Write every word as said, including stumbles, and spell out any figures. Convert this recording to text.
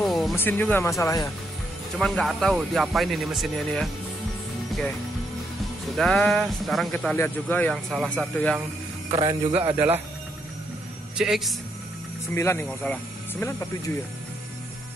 Oh, mesin juga masalahnya. Cuman nggak tahu diapain ini mesinnya ini ya. Oke. Sudah, sekarang kita lihat juga yang salah satu yang keren juga adalah C X sembilan nih kalau salah. sembilan empat tujuh ya.